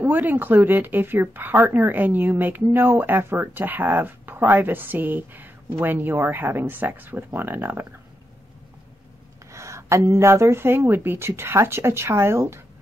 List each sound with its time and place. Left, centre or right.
0.0 s speech: right
9.5 s speech: right